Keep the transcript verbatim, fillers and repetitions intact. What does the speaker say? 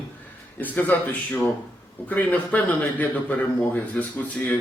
І сказати, що Україна впевнено йде до перемоги в зв'язку з цією.